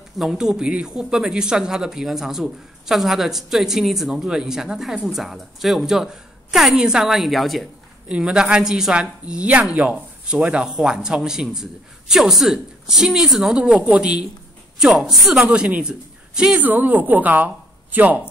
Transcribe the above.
浓度比例，分别去算出它的平衡常数，算出它的对氢离子浓度的影响，那太复杂了。所以我们就概念上让你了解，你们的氨基酸一样有所谓的缓冲性质，就是氢离子浓度如果过低，就释放出氢离子；氢离子浓度如果过高，就